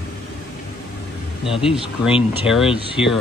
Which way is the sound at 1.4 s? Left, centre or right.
Centre.